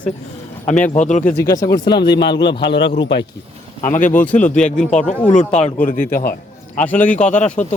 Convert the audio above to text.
আমি এক ভদ্রলোককে জিজ্ঞাসা করছিলাম যে এই মালগুলো ভালো রাখার উপায় কি, আমাকে বলছিল দুই একদিন পর পর উলট পালট করে দিতে হয়। আসলে কি কথাটা সত্য?